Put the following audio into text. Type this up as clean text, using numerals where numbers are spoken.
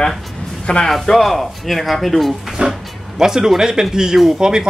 ขนาดก็นี่นะครับให้ดู วัสดุน่าจะเป็น PU เพราะมี